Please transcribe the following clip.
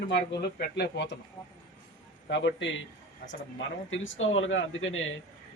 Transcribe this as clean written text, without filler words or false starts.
మార్గంలో పెట్టలేకపోతున్నాం. కాబట్టి అసలు మనం తెలుసుకోవాలిగా. అందుకనే.